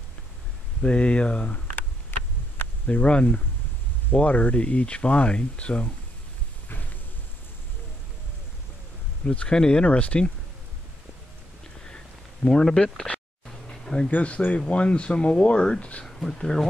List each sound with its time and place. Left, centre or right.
0.8 s speech: left
2.1 s a sound: left
2.9 s speech: left
9.2 s speech: left
12.4 s a sound: centre
14.1 s speech: left
16.1 s speech: centre